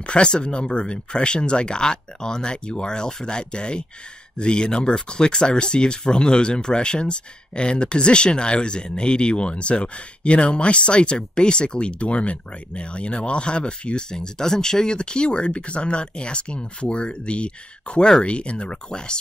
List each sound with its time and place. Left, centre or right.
0.0 s speech: left